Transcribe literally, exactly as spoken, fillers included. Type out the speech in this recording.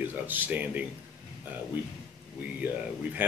Is outstanding. Uh, we've we, uh, we've had.